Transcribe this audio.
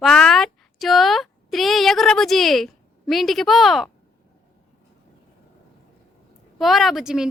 1 2 3 ఎగుర్రా బుజ్జి, మీ ఇంటికి పో. పోరా బుజ్జి మీ.